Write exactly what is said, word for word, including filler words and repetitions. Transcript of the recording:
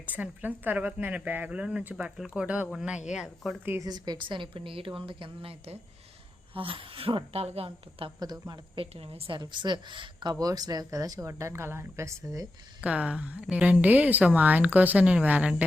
పెట్టాను ఫ్రెండ్స్. తర్వాత నేను బ్యాగ్లో నుంచి బట్టలు కూడా ఉన్నాయి, అవి కూడా తీసేసి పెట్టాను. ఇప్పుడు నీట్గా ఉంది కిందనైతే, రొట్టాలుగా ఉంటుంది, తప్పదు. మడత పెట్టినవి సెల్ఫ్స్ కబోర్డ్స్ లేవు కదా, చూడడానికి అలా అనిపిస్తుంది. ఇంకా రండి. సో మా ఆయన కోసం నేను వ్యాలంటైన్.